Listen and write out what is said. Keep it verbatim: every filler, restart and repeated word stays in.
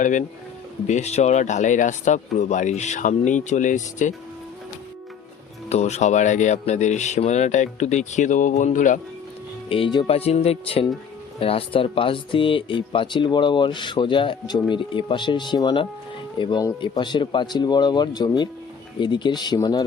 পারবেন। বেশ চওড়া ঢালাই রাস্তা পুরো বাড়ির সামনেই চলে এসেছে। তো সবার আগে আপনাদের সীমানাটা একটু দেখিয়ে দেবো বন্ধুরা। এই যে পাঁচিল দেখছেন, রাস্তার পাশ দিয়ে এই পাঁচিল বরাবর সোজা জমির এপাশের সীমানা এবং এপাশের পাঁচিল বরাবর জমির এদিকের সীমানা।